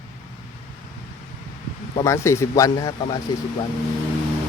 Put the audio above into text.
ประมาณ 40 วันนะครับ ประมาณ 40 วัน